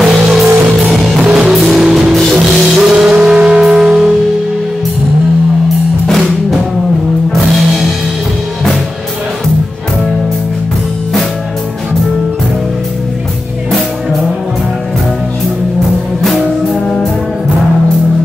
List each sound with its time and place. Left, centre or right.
0.0 s music: centre
16.2 s music: centre